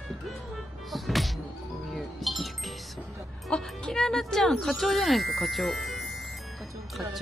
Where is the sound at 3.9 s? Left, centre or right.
Centre.